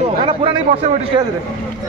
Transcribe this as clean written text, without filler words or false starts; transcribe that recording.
ନା, ପୁରା ନେଇ ବସେଇବ ଏଠି ଷ୍ଟେଜରେ।